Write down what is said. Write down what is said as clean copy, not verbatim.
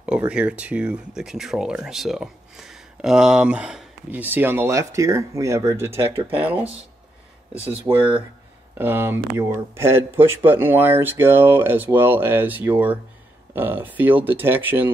Over here to the controller. So you see on the left here, we have our detector panels. This is where your PED push button wires go, as well as your field detection.